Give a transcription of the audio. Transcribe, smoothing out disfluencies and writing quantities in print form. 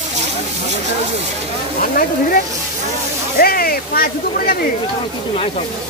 আর নাই তো ভিতরে। এই পা জুতো পরে যাবি।